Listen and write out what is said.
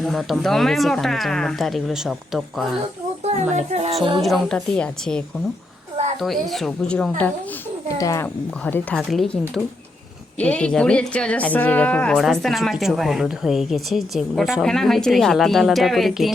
মতন হয়ে গেছে কামিজের মধ্যে। আর এগুলো শক্ত, মানে সবুজ রংটাতেই আছে এখনও। তো এই সবুজ রংটা এটা ঘরে থাকলেই কিন্তু পেকে যাবে। আর এই যে দেখো গোড়ার কিছু কিছু হলুদ হয়ে গেছে, যেগুলো সবগুলোতেই আলাদা আলাদা করে কেটে।